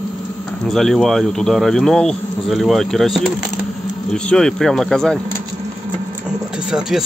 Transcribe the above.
Заливаю туда равенол, заливаю керосин. И все, и прям на Казань. Вот и, соответственно,